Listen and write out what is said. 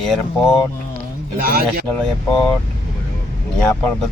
Airport, international airport, ત્યાં પણ.